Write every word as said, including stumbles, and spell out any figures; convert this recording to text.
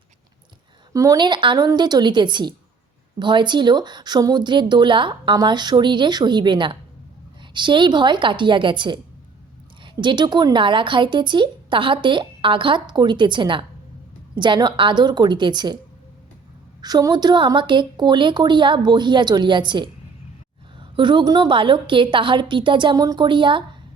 মনের আনন্দে চলিতেছি। ভয় ছিল সমুদ্রের দোলা আমার শরীরে সহিবে না, সেই ভয় কাটিয়া গেছে। যেটুকু নাড়া খাইতেছি তাহাতে আঘাত করিতেছে না, যেন আদর করিতেছে। সমুদ্র আমাকে কোলে করিয়া বহিয়া চলিয়াছে। রুগ্ন বালককে তাহার পিতা যেমন করিয়া।